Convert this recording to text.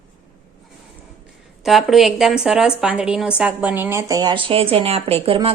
તો આપણું એકદમ સરસ પાંદડીનું શાક બનીને તૈયાર છે, જેને આપણે ગરમા